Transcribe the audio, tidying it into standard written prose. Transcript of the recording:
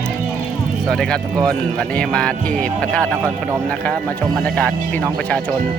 สวัสดีครับทุกคนวันนี้มาที่พระธาตุนครพนมนะครับ มาชมบรรยากาศพี่น้องประชาชน